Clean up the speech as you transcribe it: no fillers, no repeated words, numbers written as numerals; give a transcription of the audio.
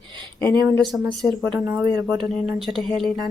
ಏನೇ ಒಂದು ಸಮಸ್ಯೆ ಇರ್ಬೋದು, ನೋವು ಇರ್ಬೋದು, ನೀವು ನನ್ನ ಜೊತೆ ಹೇಳಿ. ನಾನು.